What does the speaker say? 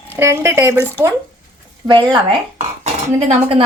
2 table spoon വെള്ളമേ. എന്നിട്ട് നമുക്ക്